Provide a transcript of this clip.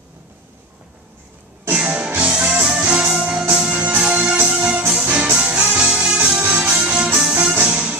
(no speech)